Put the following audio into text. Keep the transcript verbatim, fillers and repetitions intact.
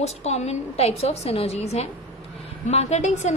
Most common types of synergies हैं। Marketing.